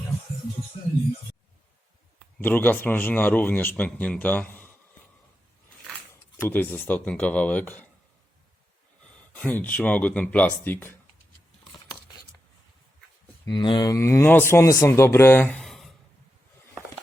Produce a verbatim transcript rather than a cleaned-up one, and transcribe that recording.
Druga sprężyna również pęknięta. Tutaj został ten kawałek. I trzymał go ten plastik. No, osłony są dobre.